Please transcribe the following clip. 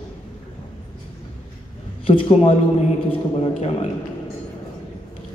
तुझको मालूम नहीं तुझको भला क्या मालूम।